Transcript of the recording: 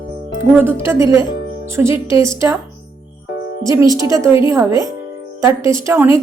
গুঁড়ো দুধটা দিলে সুজির টেস্টটা, যে মিষ্টিটা তৈরি হবে তার টেস্টটা অনেক।